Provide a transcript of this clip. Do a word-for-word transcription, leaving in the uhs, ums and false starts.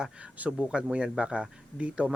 Subukan mo yan, baka dito.